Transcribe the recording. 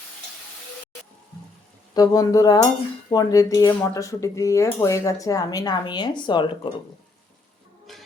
তো বন্ধুরা, পনির দিয়ে মটরশুঁটি দিয়ে হয়ে গেছে, আমি নামিয়ে সল্ট করব।